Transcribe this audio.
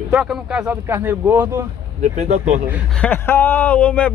Troca num casal de carneiro gordo. Depende da torna, né? O homem é